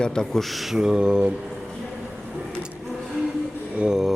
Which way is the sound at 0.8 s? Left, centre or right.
Centre.